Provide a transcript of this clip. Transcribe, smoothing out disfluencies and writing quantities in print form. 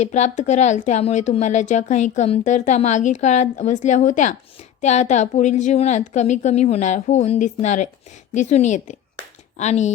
प्राप्त कराल. त्यामुळे तुम्हाला ज्या काही कमतरता मागील काळात बसल्या होत्या त्या आता पुढील जीवनात कमी कमी होऊन दिसून येते. आणि.